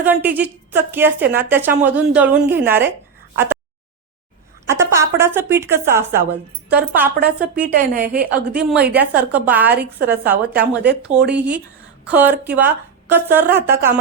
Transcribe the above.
घंटी जी चक्की असते ना त्याच्यामधून दळून घेणार आहे. आता आता पापडाचं पीठ कसं असावं, तर पापडाचं पीठ आहे ना हे अगदी मैद्यासारखं बारीक असावं, त्यामध्ये थोडीही खर किंवा कसर राहता कामा.